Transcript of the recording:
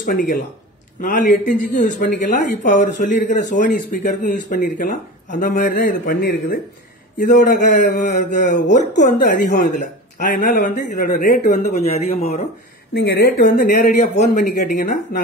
பண்ணிக்கலாம். 4 8 இன்ச்சுக்கும் யூஸ் பண்ணிக்கலாம். இப்போ அவர் சொல்லியிருக்கிற சோனி ஸ்பீக்கருக்கும் யூஸ் பண்ணியிருக்கலாம். அந்த மாதிரி தான் இது பண்ணியிருக்குது. இதோட ஒர்க் வந்து அதிகம் இதில். அதனால் வந்து இதோட ரேட்டு வந்து கொஞ்சம் அதிகமாக வரும். நீங்கள் ரேட்டு வந்து நேரடியாக ஃபோன் பண்ணி கேட்டிங்கன்னா நான்.